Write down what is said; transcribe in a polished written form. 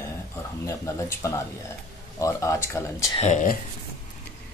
और हमने अपना लंच बना लिया है और आज का लंच है।